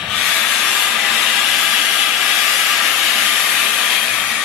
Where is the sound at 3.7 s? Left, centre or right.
Centre.